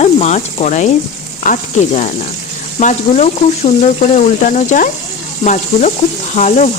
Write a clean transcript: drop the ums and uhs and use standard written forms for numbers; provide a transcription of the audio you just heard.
মাছ কড়াইয়ে আটকে যায় না। মাছগুলোও খুব সুন্দর করে উল্টানো যায়, মাছগুলো খুব ভালো।